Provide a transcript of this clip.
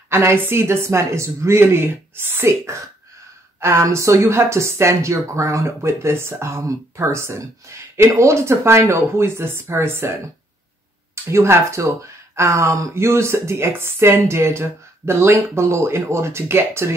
And I see this man is really sick. So you have to stand your ground with this person. In order to find out who is this person, you have to use the link below in order to get to the